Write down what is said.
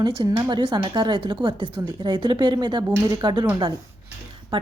చిన్న మరియు సన్నకారు రైతులకు వర్తిస్తుంది. రైతుల పేరు మీద భూమి రికార్డులు ఉండాలి.